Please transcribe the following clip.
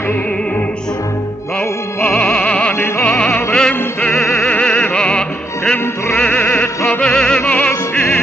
Luz, la humanidad entera que entre cadenas.